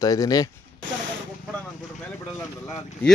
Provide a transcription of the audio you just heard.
ಇದ್ದೀನಿ.